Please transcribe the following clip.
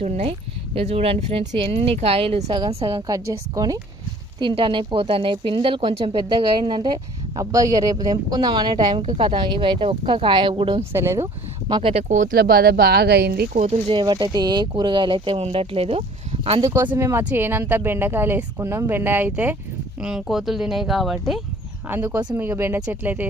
ఉన్నాయి. ఇక చూడండి ఫ్రెండ్స్, ఎన్ని కాయలు సగం సగం కట్ చేసుకొని తింటానే పోతానే. పిందెలు కొంచెం పెద్దగా అయిందంటే అబ్బాయి ఇక రేపు తెంపుకుందాం అనే టైంకి కథ. ఇవైతే ఒక్క కాయ కూడా ఉంచలేదు. మాకైతే కోతుల బాధ బాగా అయింది. కోతులు చేయబట్టి అయితే ఏ కూరగాయలు అయితే ఉండట్లేదు. అందుకోసమే మా చేనంతా బెండకాయలు వేసుకున్నాం. బెండ అయితే కోతులు తినేవి కాబట్టి అందుకోసం ఇక బెండ చెట్లు అయితే.